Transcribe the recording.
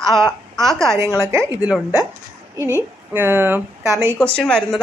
ആ കാര്യങ്ങളൊക്കെ ഇതിലുണ്ട്. ഇനി കാരണം ഈ ക്വസ്റ്റ്യൻ വരുന്നത്.